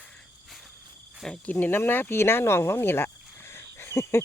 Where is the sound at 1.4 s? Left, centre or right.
Left.